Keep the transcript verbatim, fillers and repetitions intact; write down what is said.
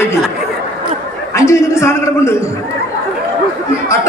അഞ്ച് കഴിഞ്ഞിട്ട് സാധനം കിടപ്പുണ്ട്. അട്ട.